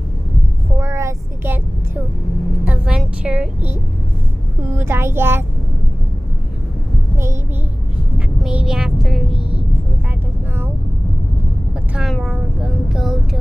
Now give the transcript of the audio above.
For us to get to adventure, eat food, I guess. Maybe after we eat food, I don't know. What time are we going to go to?